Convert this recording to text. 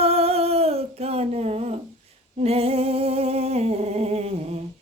কাননে।